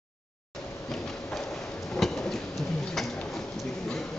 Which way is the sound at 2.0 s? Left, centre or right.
Centre.